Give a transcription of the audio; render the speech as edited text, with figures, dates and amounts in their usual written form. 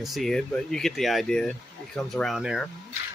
See it, but you get the idea. It comes around there.